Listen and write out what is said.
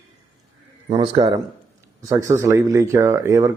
നമസ്കാരം. സക്സസ് ലൈവിലേക്ക് ഏവർക്കും.